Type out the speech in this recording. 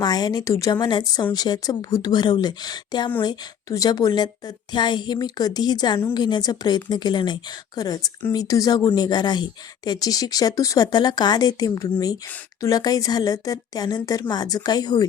मायाने तुझ्या मनात संशयाचं भूत भरवलं, त्यामुळे तुझ्या बोलण्यात तथ्य आहे हे मी कधीही जाणून घेण्याचा प्रयत्न केला नाही. खरंच मी तुझा गुन्हेगार आहे. त्याची शिक्षा तू स्वतःला का देते मृण्मयी? तुला काही झालं तर त्यानंतर माझं काय होईल?